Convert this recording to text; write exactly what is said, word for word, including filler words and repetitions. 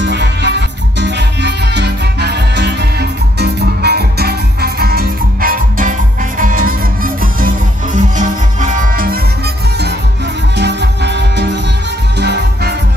(no speech)